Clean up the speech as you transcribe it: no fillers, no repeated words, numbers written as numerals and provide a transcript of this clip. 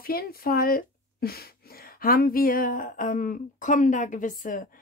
Auf jeden Fall kommen da gewisse